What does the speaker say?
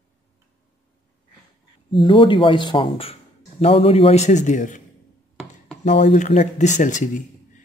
No device found. Now no device is there. Now I will connect this LCD.